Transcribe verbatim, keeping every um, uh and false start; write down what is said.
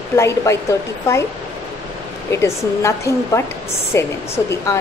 Multiplied by thirty-five, it is nothing but seven. So the